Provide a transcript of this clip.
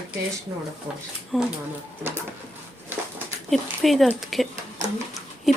Taste ನೋಡಕ್ಕೆ ನಾನು ಹಾಕ್ತೀನಿ. ಇಪ್ಪಿದೆ ಅದಕ್ಕೆ.